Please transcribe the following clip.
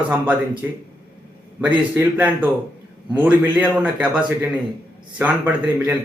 సంపాదించి మరి ఈ స్టీల్ ప్లాంట్ 3 మిలియన్లు ఉన్న కెపాసిటీని 7.3 మిలియన్.